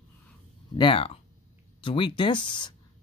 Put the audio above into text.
Now, delete this.